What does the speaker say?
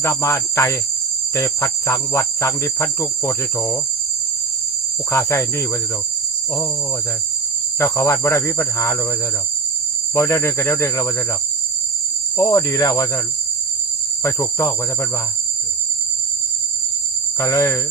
นามาอันไต เต ผัสสัง วัสสัง นิพพันตุง โปสิโถ ผู้ข้าใส่นี่ว่าซั่นดอก โอ้ ว่าซั่น เจ้าเข้าวัดบ่ได้มีปัญหาเลยว่าซั่นดอก บ่ได้หนึ่งก็เดี๋ยวหนึ่งแล้วว่าซั่นดอก โอ้ ดีแล้วว่าซั่น ไปถูกต้องว่าซั่นเพิ่นว่า ก็เลย